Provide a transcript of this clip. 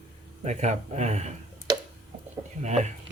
นะครับ เดี๋ยวนะ